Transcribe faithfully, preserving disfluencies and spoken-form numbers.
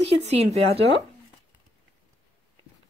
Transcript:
Ich hier ziehen werde.